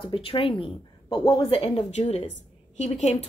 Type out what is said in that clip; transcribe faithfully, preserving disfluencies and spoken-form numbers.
To betray me. But what was the end of Judas? He became